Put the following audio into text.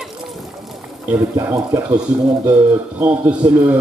Et avec 44 secondes 30, c'est le